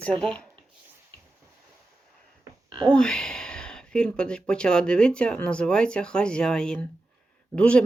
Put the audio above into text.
Да? Ой, фільм почала дивитися, називається "Хазяїн". Дуже.